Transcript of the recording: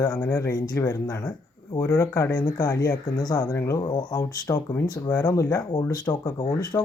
അങ്ങനെ റേഞ്ചിൽ വരുന്നതാണ്. ഓരോരോ കടയിൽ നിന്ന് കാലിയാക്കുന്ന സാധനങ്ങൾ out stock means വേറെ ഒന്നുമില്ല, ഓൾഡ് സ്റ്റോക്കൊക്കെ. Old stock.